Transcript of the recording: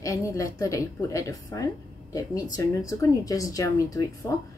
Any letter that you put at the front that meets your Noon Sukoon, you just jump into it for